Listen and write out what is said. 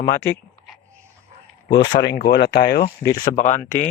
Matic. Puro saringgola tayo dito sa bakante.